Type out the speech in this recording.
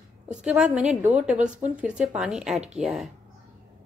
उसके बाद मैंने 2 टेबलस्पून फिर से पानी ऐड किया है।